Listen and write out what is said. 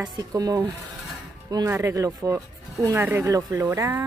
Así como un arreglo floral.